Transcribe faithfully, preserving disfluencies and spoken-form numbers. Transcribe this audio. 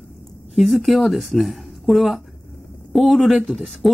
日付はですね、これはオールレッドです。